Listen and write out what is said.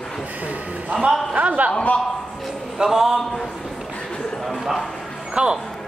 アンバ。 Come on. Come on.